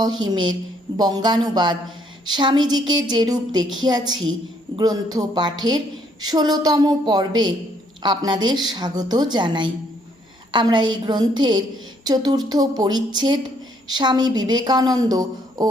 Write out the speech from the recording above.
হিমের বঙ্গানুবাদ স্বামীজিকে যেরূপ দেখিয়াছি গ্রন্থ পাঠের 16তম পর্বে আপনাদের স্বাগত জানাই। আমরা এই গ্রন্থের চতুর্থ পরিচ্ছেদ স্বামী বিবেকানন্দ ও